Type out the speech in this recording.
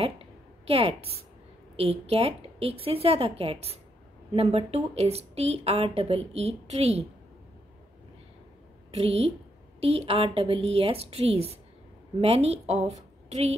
Cats, एक cat, एक से ज़्यादा cats. Number 2 is TREE tree. Tree, TREES trees. Many of tree.